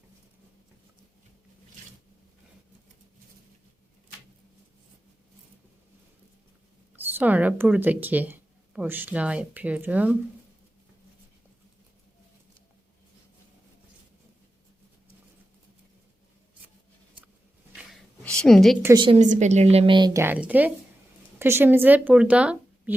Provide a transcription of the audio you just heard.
Sonra buradaki boşluğa yapıyorum. Şimdi köşemizi belirlemeye geldi. Köşemize burada